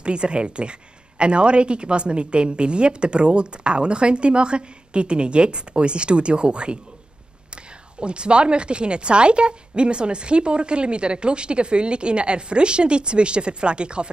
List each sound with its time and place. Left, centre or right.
0.0 s a woman's voice: right